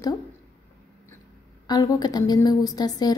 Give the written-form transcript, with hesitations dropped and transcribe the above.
Algo que también me gusta hacer.